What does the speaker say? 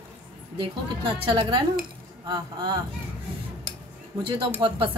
देखो कितना अच्छा लग रहा है ना, आहा, मुझे तो बहुत पसंद।